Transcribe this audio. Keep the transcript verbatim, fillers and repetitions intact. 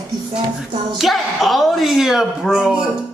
Get out of here, bro.